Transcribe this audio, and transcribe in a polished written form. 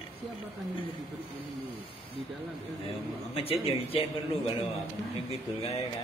Siapakah yang lebih berilmu di dalam ilmu? Ayo, masjid ya isih perlu kalau sing kidul kae.